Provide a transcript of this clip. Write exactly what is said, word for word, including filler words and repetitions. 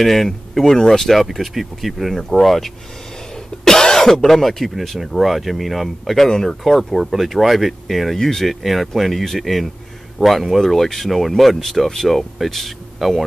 And then it wouldn't rust out because people keep it in their garage. But I'm not keeping this in a garage. I mean, I'm I got it under a carport, but I drive it and I use it, and I plan to use it in rotten weather like snow and mud and stuff. So it's I want